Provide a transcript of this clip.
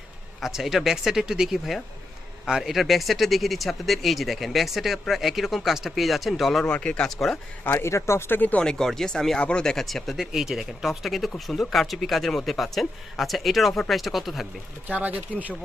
আচ্ছা, এটার ব্যাক সাইডটা একটু দেখি ভাইয়া। আর এটার ব্যাক সাইডটা দেখিয়ে দিচ্ছি আপনাদের। এই যে দেখেন, ব্যাক সাইডে আপনারা একই রকম কাজটা পেয়ে যাচ্ছেন, ডলার ওয়ার্কের কাজ করা। আর এটার টপসটা কিন্তু অনেক গর্জিয়াস, আমি আবারও দেখাচ্ছি আপনাদের। এই যে দেখেন, টপসটা কিন্তু খুব সুন্দর কারচুপি কাজের মধ্যে পাচ্ছেন। আচ্ছা, এটার অফার প্রাইসটা কত থাকবে? 4300।